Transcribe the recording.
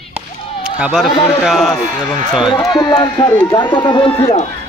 আবার ফুল টাচ এবং 6। আব্দুল্লাহ আনসারী, যার কথা বলছিলাম।